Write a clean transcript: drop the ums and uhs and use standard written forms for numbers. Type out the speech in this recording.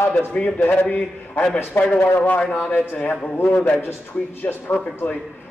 That's medium to heavy. I have my SpiderWire line on it, and I have a lure that I just tweaked just perfectly.